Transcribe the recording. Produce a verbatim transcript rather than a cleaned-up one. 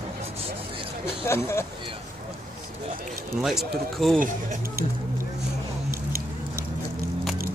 And the lake's pretty cool.